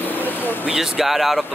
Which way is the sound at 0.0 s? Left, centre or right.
Left.